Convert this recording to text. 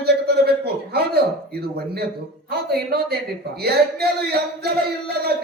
ಪೂಜೆಗೆ ತರಬೇಕು. ಹೌದು. ಇದು ಒಂದನೇದು. ಹೌದು, ಇನ್ನೊಂದೇನ್ರಿಪ್ಪ? ಎರಡನೇದು, ಎಂಜಲ ಇಲ್ಲದ.